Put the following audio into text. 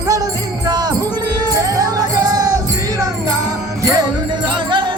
गडदिंगा, Hooghly Sriranga, झेलून.